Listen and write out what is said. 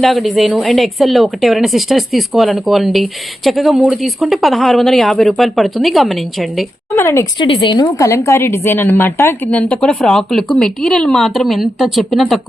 ఇందాక design and XL లో ఒకటి ఎవరైనా సిస్టర్స్ తీసుకోవాలనుకోవాలండి, చక్కగా మూడు తీసుకుంటే 1650 రూపాయలు పడుతుంది, గమనించండి. మన next design Kalamkari design అనమాట. కిందంతా కూడా frock look, material మాత్రం ఎంత చెప్పినా తక్కువ.